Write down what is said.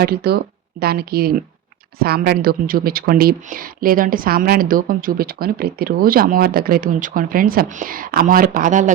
వాటితో దానికి సాంబ్రాణి ధూపం చూపించుకోండి. లేదంటే సాంబ్రాణి ధూపం చూపించుకొని ప్రతిరోజు అమ్మవారి దగ్గర అయితే ఉంచుకోండి ఫ్రెండ్స్. అమ్మవారి పాదాల.